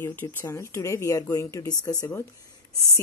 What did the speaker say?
YouTube channel. Today we are going to discuss about C.